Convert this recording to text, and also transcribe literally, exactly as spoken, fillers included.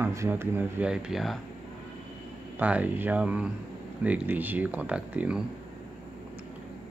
Anvi antre nan V I P a, pa janm neglije kontakte nou.